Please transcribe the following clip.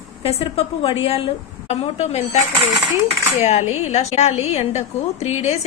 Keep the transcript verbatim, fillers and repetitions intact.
పెసరపప్పు వడియాలు టమోటో మెంతాకు వేసి చేయాలి. ఇలా చేయాలి ఎండకు త్రీ డేస్.